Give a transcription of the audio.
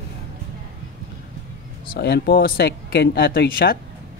So ayan po, third shot.